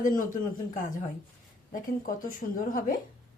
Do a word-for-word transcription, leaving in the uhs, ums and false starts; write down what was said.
নতুন নতুন কাজ হয়। দেখেন কত সুন্দর হবে।